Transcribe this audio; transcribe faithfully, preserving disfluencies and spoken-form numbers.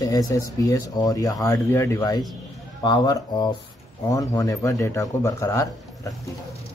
S S P S और या hardware device power off on होने पर डेटा को बरकरार रखती है।